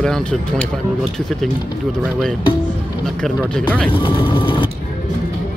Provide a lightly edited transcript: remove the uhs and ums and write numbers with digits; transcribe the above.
Down to 25. We'll go 250 and do it the right way. Not cut into our ticket. All right.